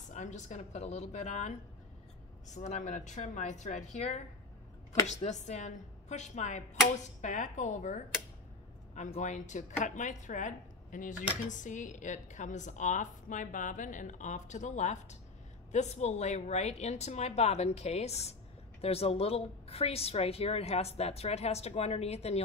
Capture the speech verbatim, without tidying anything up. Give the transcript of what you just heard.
I'm just gonna put a little bit on. So then I'm gonna trim my thread here, push this in, push my post back over. I'm going to cut my thread, and as you can see, it comes off my bobbin and off to the left. This will lay right into my bobbin case. There's a little crease right here. It has, that thread has to go underneath, and you'll